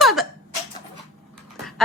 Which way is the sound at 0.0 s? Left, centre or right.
Centre.